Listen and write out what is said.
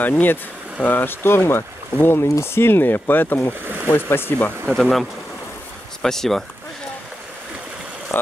Нет шторма, волны не сильные, поэтому... Ой, спасибо, это нам... Спасибо.